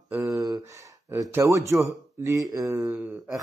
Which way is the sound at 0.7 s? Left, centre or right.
Right.